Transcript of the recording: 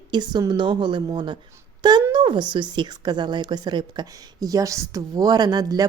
і сумного лимона. Та ну вас усіх, сказала якось рибка, я ж створена для